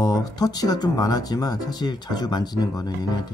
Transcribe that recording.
터치가 좀 많았지만 사실 자주 만지는 거는 얘네들.